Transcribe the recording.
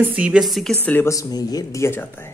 CBSE के syllabus में ये दिया जाता है।